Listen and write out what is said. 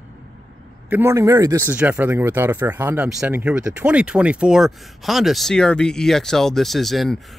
Good morning, Mary. This is Jeff Redlinger with AutoFair Honda. I'm standing here with the 2024 Honda CR-V EXL. This is in